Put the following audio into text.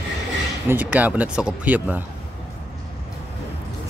នេះជាការពិនិត្យសុខភាពបាទ។